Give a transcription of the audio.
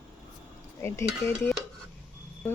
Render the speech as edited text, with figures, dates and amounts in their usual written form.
ঢেকে দিয়ে।